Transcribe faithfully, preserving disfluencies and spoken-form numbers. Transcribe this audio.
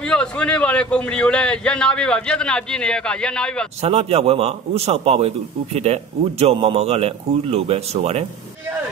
ပြီးတော့ဆွေးနွေးပါလေကုမ္ပဏီကိုလည်းရပ်နားပေးပါပြဿနာပြနေတဲ့အခါရပ်နားပေးပါ ။ ဆန္ဒပြပွဲမှာဦးဆောင်ပါဝင်သူဦးဖြစ်တဲ့ဦးကျော်မောင်မောင်ကလည်းအခုလိုပဲဆိုပါတယ်။